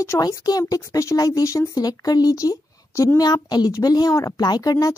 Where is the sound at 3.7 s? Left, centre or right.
Left.